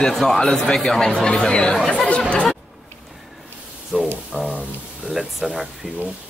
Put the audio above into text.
Jetzt noch alles weggehauen von Michael. So, letzter Tag FIBO.